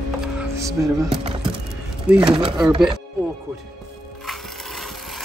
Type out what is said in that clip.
This is a bit of a... These are a bit awkward.